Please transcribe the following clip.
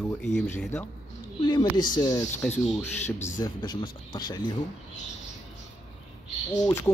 الهوائية مجهده، واللي ما ديس تقيسوش بزاف باش ما تاثرش عليهم وتكون.